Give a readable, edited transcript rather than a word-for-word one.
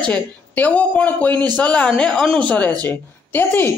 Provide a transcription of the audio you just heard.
છે, તેઓ પણ કોઈની સલાહને અનુસરે છે. તેથી.